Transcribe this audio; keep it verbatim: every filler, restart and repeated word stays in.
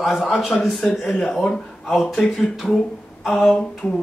As I actually said earlier on, I'll take you through how to